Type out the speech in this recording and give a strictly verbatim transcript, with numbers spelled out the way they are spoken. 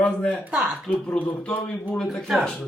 Разне, Так. тут продуктові були таке, Так. що.